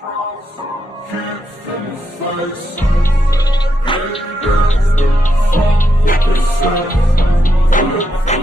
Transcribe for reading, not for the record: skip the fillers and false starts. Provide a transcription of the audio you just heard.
Can't feel my face. Fuck what they say.